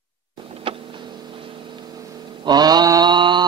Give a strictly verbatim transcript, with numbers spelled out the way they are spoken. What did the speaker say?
ဢေႃႈ။